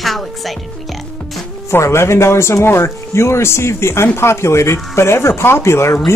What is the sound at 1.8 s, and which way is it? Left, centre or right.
Speech, left.